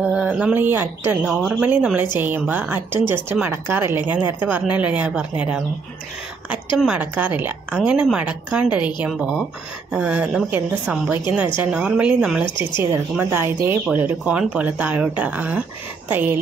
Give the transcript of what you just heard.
നമ്മൾ ഈ അറ്റം നോർമലി നമ്മൾ ചെയ്യുമ്പോൾ അറ്റം ജസ്റ്റ് മടക്കാറില്ല. ഞാൻ നേരത്തെ പറഞ്ഞല്ലോ, ഞാൻ പറഞ്ഞുതരാമെന്ന്. അറ്റം മടക്കാറില്ല. അങ്ങനെ മടക്കാണ്ടിരിക്കുമ്പോൾ നമുക്ക് എന്താ സംഭവിക്കുന്നത് വെച്ചാൽ, നോർമലി നമ്മൾ സ്റ്റിച്ച് ചെയ്തെടുക്കുമ്പോൾ ദാ ഇതേപോലെ ഒരു കോൺ പോലെ താഴോട്ട് ആ തയ്യൽ.